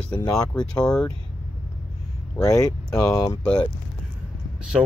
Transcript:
The knock retard, right? But so